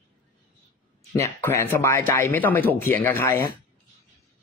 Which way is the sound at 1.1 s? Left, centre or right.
Centre.